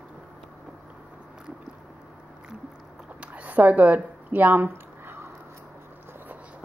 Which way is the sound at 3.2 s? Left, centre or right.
Right.